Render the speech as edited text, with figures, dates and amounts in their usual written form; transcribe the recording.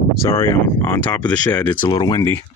Sorry, I'm on top of the shed. It's a little windy.